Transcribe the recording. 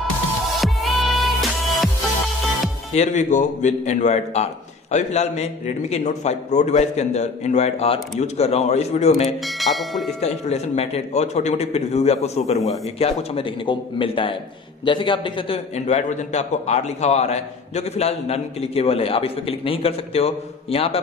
Here we go with Android R. अभी फिलहाल मैं Redmi के Note 5 Pro device के अंदर Android R use कर रहा हूँ और इस वीडियो में आपको फुल इसका इंस्टॉलेशन मेथड और छोटी मोटी प्रीव्यू भी आपको शो करूंगा कि क्या कुछ हमें देखने को मिलता है। जैसे कि आप देख सकते हो एंड्रॉयड वर्जन पे आपको R लिखा हुआ आ रहा है, जो कि फिलहाल नॉन क्लिकेबल है, आप इस पर क्लिक नहीं कर सकते हो। यहाँ पे।